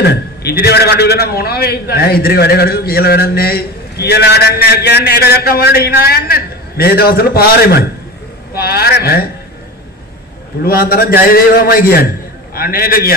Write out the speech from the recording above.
ඉදිරි වැඩ කටයුතු කරන මොනවා වෙයිද? නෑ, ඉදිරි වැඩ කටයුතු කියලා වැඩක් නෑ. කියලා වැඩක් නෑ කියන්නේ ඒක දැක්කම වලට හිනා යන්නේ නැද්ද? මේ දවස්වල පාරෙමයි. පාරෙමයි. ඈ පුළුවන් තරම් ජය වේවාමයි කියන්නේ. අනේක.